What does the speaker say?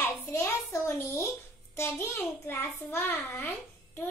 Shreya Soni, study in class 1.